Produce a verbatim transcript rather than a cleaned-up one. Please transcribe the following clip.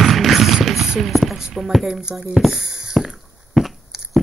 As, as soon as possible. My game's lagging.